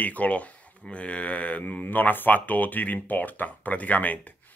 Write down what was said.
Non ha fatto tiri in porta praticamente.